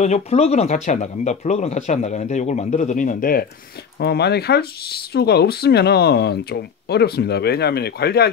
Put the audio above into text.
요 플러그는 같이 안 나갑니다. 플러그는 같이 안 나가는데 요걸 만들어 드리는데 만약에 할 수가 없으면은 좀 어렵습니다. 왜냐하면 관리하기.